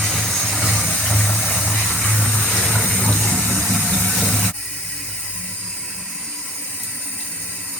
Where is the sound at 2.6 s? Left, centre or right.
Left.